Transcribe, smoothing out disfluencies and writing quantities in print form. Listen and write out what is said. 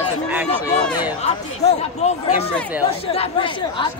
Actually live in Brazil.